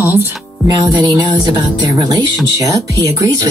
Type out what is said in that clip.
Now that he knows about their relationship, he agrees with